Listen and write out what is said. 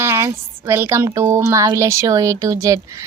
Friends, welcome to మా village show A to Z.